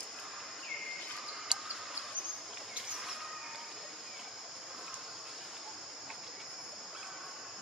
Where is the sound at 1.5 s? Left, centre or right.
Centre.